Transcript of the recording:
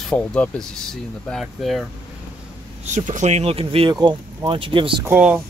Fold up as you see in the back there. Super clean looking vehicle. Why don't you give us a call?